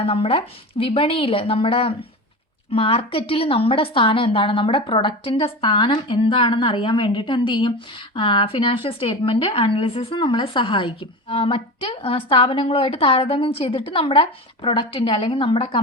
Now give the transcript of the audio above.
നമ്മുടെ വിപണിയിൽ, നമ്മുടെ മാർക്കറ്റിൽ നമ്മുടെ സ്ഥാനം എന്താണ്, നമ്മുടെ പ്രൊഡക്റ്റിന്റെ സ്ഥാനം എന്താണെന്ന് അറിയാൻ വേണ്ടിയിട്ട് എന്ത് ചെയ്യും? Financial statement analysis നമ്മളെ സഹായിക്കും. മറ്റ് സ്ഥാപനങ്ങളുമായിട്ട് താരതമ്യം ചെയ്തിട്ട് നമ്മുടെ പ്രൊഡക്റ്റിന്റെ അല്ലെങ്കിൽ നമ്മുടെ